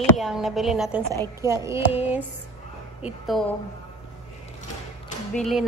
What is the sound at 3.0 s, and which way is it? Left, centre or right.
Speech, centre.